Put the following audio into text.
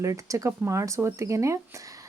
Blood checkup ಮಾಡಿಸೋ ಹೊತ್ತಿಗೆ.